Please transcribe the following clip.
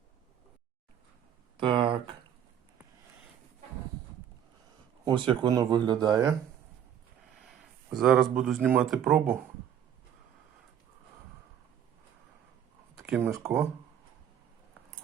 Так. Ось як воно виглядає. Зараз буду знімати пробу. Таке м'яско.